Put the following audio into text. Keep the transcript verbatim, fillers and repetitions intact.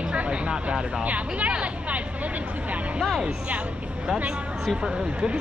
Like not bad at all. Yeah, we got here like five, so it wasn't too bad. Nice. Yeah, it was good. That's nice. Super early. Good to